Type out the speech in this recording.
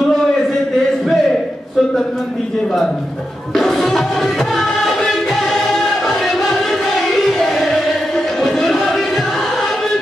ऐसे देश पे सो तन मन दीजिए बात।